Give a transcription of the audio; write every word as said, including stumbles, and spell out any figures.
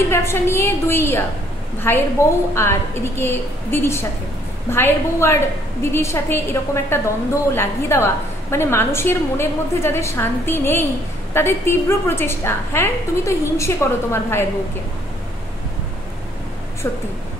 ব্যবসা নিয়ে দুই ভাইয়ের বউ আর এদিকে দিদির সাথে, ভাইয়ের বউ আর দিদির সাথে এরকম একটা দ্বন্দ্ব লাগিয়ে দেওয়া, মানে মানুষের মনের মধ্যে যাদের শান্তি নেই তাদের তীব্র প্রচেষ্টা। হ্যাঁ, তুমি তো হিংসে করো তোমার ভাইয়ের বউকে, সত্যি।